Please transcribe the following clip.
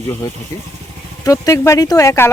পুজো হয়ে থাকে। প্রত্যেকবারই তো এক।